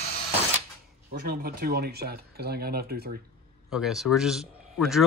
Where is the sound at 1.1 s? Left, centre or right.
Right.